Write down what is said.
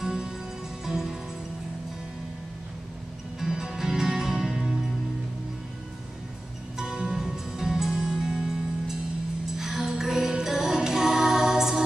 How great the chasm.